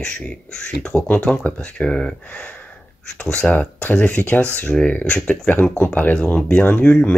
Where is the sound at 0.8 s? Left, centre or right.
Left.